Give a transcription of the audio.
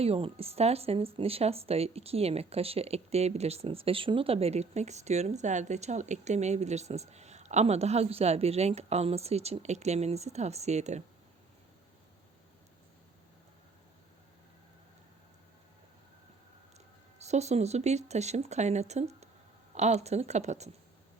Yoğun isterseniz nişastayı 2 yemek kaşığı ekleyebilirsiniz. Ve şunu da belirtmek istiyorum, zerdeçal eklemeyebilirsiniz. Ama daha güzel bir renk alması için eklemenizi tavsiye ederim. Sosunuzu bir taşım kaynatın, altını kapatın.